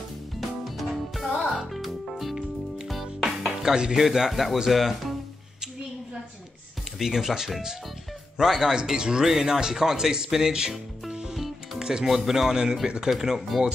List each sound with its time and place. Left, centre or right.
0.4 s music: centre
3.6 s speech: centre
3.9 s speech: centre
7.0 s speech: centre
8.7 s speech: centre
11.3 s music: centre
11.8 s speech: centre
13.1 s speech: centre